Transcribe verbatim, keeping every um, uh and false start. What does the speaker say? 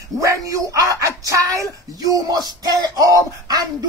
When you are a child, you must stay home and do.